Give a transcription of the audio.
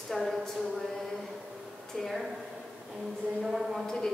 Started to tear, and no one wanted it.